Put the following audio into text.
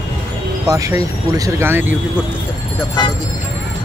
পাশেই পুলিশের গানে ডিউটি করতেছে, এটা ভালো দিক।